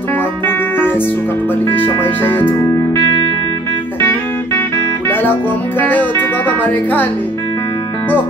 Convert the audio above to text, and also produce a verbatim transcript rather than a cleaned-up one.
Tumwabudu Yesu katubadilisha maisha yetu. Kulala kuamka leo tuko hapa Marekani. Oh.